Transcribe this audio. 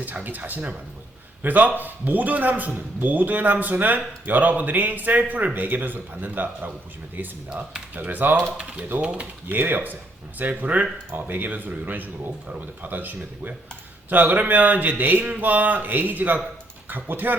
자기 자신을 받는 거죠. 그래서 모든 함수는 여러분들이 셀프를 매개 변수로 받는다라고 보시면 되겠습니다. 자, 그래서 얘도 예외 없어요. 셀프를 매개 변수로 이런 식으로 여러분들 받아주시면 되고요. 자, 그러면 이제 name과 age가 갖고 태어난